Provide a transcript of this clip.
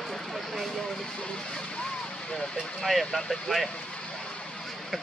ទិញថ្មីអត់តាមទិញថ្មី។